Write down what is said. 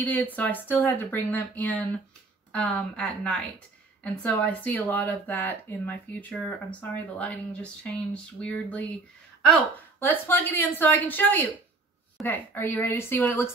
So I still had to bring them in at night. And so I see a lot of that in my future. I'm sorry, the lighting just changed weirdly. Oh, let's plug it in so I can show you. Okay, are you ready to see what it looks